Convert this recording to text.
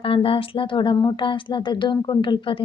कांदा असला, थोडा मोठा असला तर 2 क्विंटलपर्यंत.